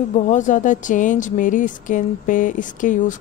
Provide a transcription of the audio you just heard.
बहुत ज़्यादा चेंज मेरी स्किन पे इसके यूज़।